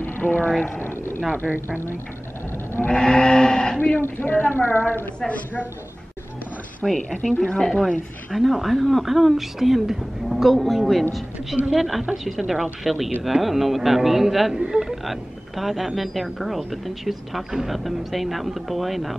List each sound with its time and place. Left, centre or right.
0.0 s a sound: left
0.7 s a sound: left
1.3 s speech: right
2.9 s speech: left
4.2 s a woman's voice: left
6.8 s speech: centre
7.3 s speech: left
8.3 s speech: centre